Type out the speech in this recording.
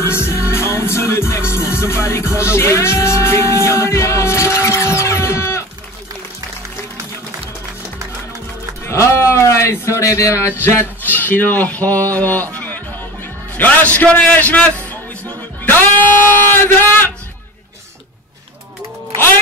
On to the next one. Somebody call a waitress. Baby, I'm a boss. Alright, それではジャッジの方をよろしくお願いします。どうぞ。